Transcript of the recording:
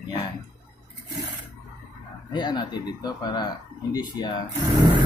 Yan. Hayaan natin dito para hindi siya.